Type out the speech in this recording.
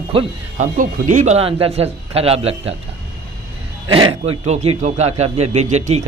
हमको खुद ही बड़ा अंदर से खराब लगता था। कोई टोकी टोका कर दे, बेइज्जती।